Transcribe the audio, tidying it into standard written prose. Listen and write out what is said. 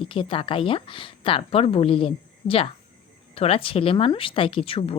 দিকে তাকাইয়া তারপর বলিলেন, যা, তোরা ছেলে মানুষ, তাই কিছু।